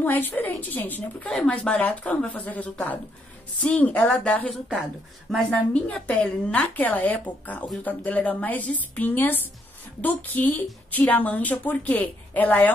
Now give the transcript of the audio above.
Não é diferente, gente, não é porque ela é mais barata que ela não vai fazer resultado. Sim, ela dá resultado. Mas na minha pele, naquela época, o resultado dela era mais espinhas do que tirar mancha, porque ela é